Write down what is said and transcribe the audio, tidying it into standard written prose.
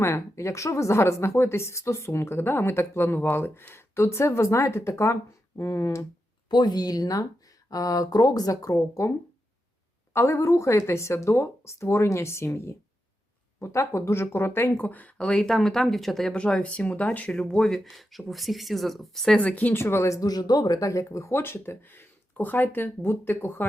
Якщо ви зараз знаходитесь в стосунках, да, ми так планували, то це, ви знаєте, така повільна, крок за кроком, але ви рухаєтеся до створення сім'ї. Отак от дуже коротенько, але і там, і там, дівчата, я бажаю всім удачі, любові, щоб у всіх все закінчувалось дуже добре, так як ви хочете. Кохайте, будьте кохані.